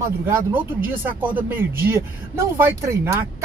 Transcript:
Madrugada, no outro dia você acorda meio-dia, não vai treinar.